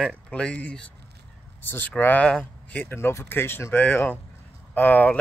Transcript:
Please subscribe, hit the notification bell.